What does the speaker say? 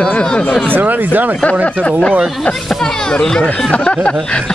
It's already done according to the Lord.